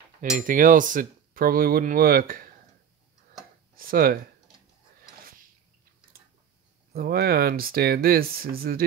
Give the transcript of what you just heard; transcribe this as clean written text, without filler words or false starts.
Anything else, it probably wouldn't work. So, the way I understand this is it